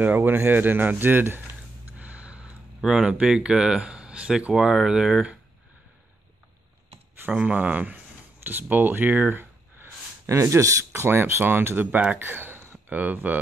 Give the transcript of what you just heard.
I went ahead and I did run a big thick wire there from this bolt here, and it just clamps on to the back of